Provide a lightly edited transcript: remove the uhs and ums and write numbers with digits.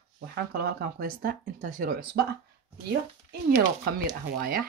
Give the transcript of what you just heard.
Waxaan kaloo halkan ku haystaa intaas yaroo cusbo ah iyo in yaroo khamiir ah waaya.